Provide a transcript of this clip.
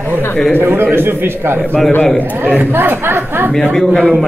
Seguro que es un fiscal. Vale. Mi amigo Carlos.